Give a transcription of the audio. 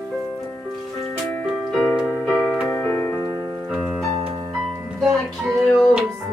だけを。